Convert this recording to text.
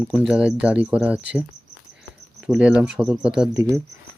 কোন জায়গায় জারি করা আছে। চলে এলাম সতর্কতার দিকে।